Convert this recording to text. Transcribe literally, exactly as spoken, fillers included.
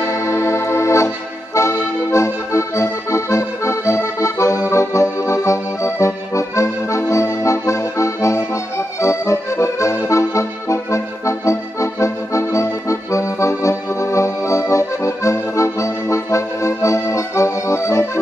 (no speech)